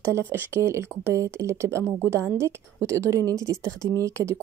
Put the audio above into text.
مختلف اشكال الكوبايات اللي بتبقى موجودة عندك، وتقدري ان انت تستخدميه كديكور.